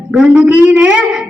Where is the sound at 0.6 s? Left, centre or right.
Right.